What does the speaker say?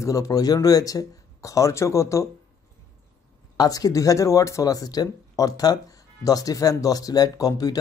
গুলো প্রয়োজন রয়েছে, খরচ কত। আজকে 2000 watt solar system অর্থাৎ 10টি ফ্যান, 10টি লাইট, কম্পিউটার।